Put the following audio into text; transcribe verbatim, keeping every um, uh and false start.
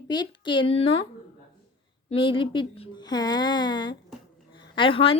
পিট কেন্ন millipede, হ্যাঁ, আর হন।